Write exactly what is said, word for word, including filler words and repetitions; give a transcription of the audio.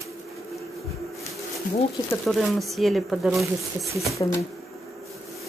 Булки, которые мы съели по дороге с сосисками.